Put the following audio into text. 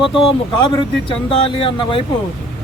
ముఖాభివృద్ధి చెందాలి అన్న వైపు.